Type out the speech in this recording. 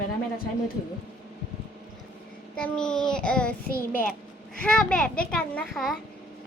นะแม่จะใช้มือถือ จะมี สี่แบบห้าแบบด้วยกันนะคะ